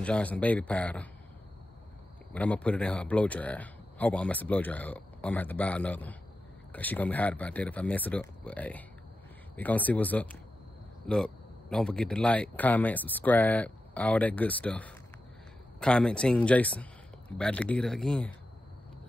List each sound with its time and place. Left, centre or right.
0.0 s speech: centre
2.3 s speech: centre